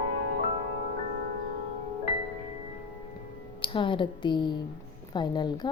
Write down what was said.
హారతి ఫైనల్గా.